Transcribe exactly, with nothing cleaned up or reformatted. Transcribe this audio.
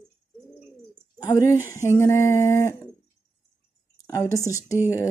അവർ എങ്ങനെ അവരുടെ സൃഷ്ടി.